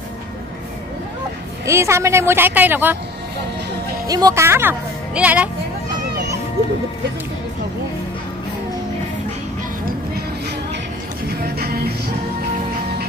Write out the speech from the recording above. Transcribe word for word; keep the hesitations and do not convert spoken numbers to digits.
Đi sang bên đây mua trái cây nào con. Đi mua cá nào. Đi lại đây.